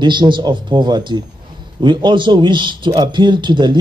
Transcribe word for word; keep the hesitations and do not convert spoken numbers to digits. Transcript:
Conditions of poverty. We also wish to appeal to the